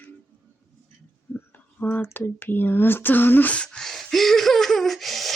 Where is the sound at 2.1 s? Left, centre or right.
Left.